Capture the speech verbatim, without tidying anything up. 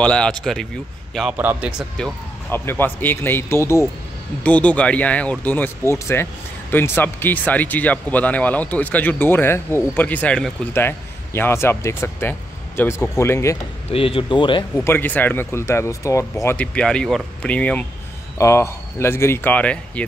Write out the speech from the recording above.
वाला है आज का रिव्यू। यहाँ पर आप देख सकते हो अपने पास एक नहीं दो दो दो दो गाड़ियाँ हैं और दोनों स्पोर्ट्स हैं। तो इन सब की सारी चीज़ें आपको बताने वाला हूँ। तो इसका जो डोर है वो ऊपर की साइड में खुलता है, यहाँ से आप देख सकते हैं। जब इसको खोलेंगे तो ये जो डोर है ऊपर की साइड में खुलता है दोस्तों, और बहुत ही प्यारी और premium luxury car है ये।